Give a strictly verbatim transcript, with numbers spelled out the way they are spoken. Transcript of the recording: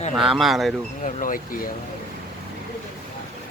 หนามากเลยดู รอยเจีย